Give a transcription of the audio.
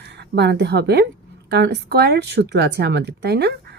বানাতে হবে, কারণ স্কোয়ারের সূত্র আছে আমাদের, তাই না?